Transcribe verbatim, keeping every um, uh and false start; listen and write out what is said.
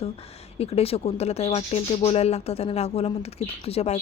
इकडे शकुंतला ताई वाटेल ते बोलायला लागतात आणि राघवला म्हणतात की तू तुझ्या बायको.